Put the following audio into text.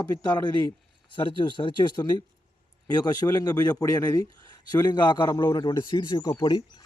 పిత్తాలు అనేది సరిచేస్తుంది. ఈ యొక్క శివలింగ బీజ పొడి అనేది శివలింగ ఆకారంలో ఉన్నటువంటి సీడ్స్ యొక్క పొడి.